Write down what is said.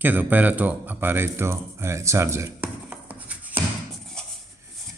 Και εδώ πέρα το απαραίτητο charger.